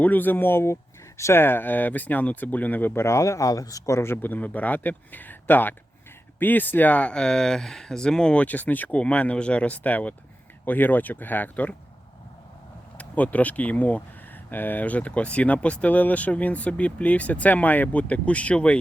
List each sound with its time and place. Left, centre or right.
0.0 s speech: left
3.0 s speech: left
13.0 s speech: left